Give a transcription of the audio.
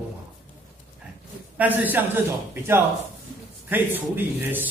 但是像这种比较可以处理你的。